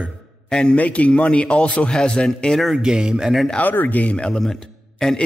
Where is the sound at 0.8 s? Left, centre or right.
Left.